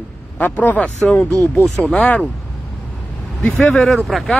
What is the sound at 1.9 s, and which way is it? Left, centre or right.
Speech, left.